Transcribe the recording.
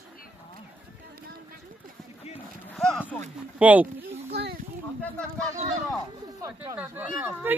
Фол.